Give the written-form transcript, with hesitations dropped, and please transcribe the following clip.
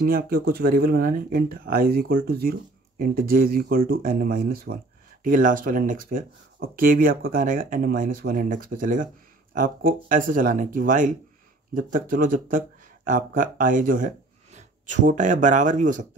नहीं, आपके कुछ वेरिएबल बनाने, int I is equal to 0, int j is equal to n minus 1, ठीक है, लास्ट वाले इंडेक्स पे है, और के भी आपका कहाँ रहेगा, n minus 1 index पे चलेगा। आपको ऐसे चलाना है कि वाइल जब तक चलो, जब तक आपका आई जो है छोटा या बराबर भी हो सकता है।